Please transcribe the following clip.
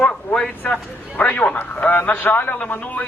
Коїться в районах. На жаль, але минулий.